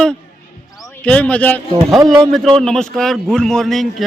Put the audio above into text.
કેવી મજા? તો હલો મિત્રો, નમસ્કાર, ગુડ મોર્નિંગ.